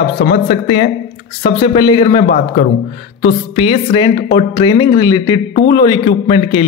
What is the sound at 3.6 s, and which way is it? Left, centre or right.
Speech, left.